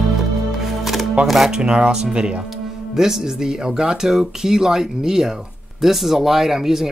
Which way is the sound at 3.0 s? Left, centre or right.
Centre.